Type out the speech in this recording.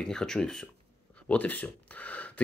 Не хочу и все. Вот и все.